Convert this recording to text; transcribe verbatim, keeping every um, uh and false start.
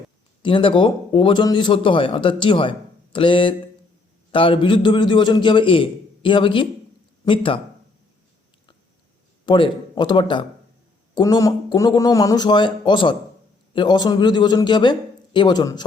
তিনে দেখো, ও বচন যদি সত্য হয়, অর্থাৎ টি হয়, তাহলে তার বিরুদ্ধ বিরোধী বচন কী হবে? এ। এ হবে কি? মিথ্যা। পরের অথবাটা, কোনো কোনো কোনো মানুষ হয় অসৎ, এর অসম বিরোধী বচন কী হবে? এ বচন।